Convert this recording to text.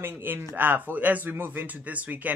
In for as we move into this weekend.